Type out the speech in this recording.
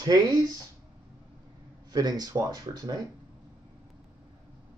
Toews. Fitting swatch for tonight.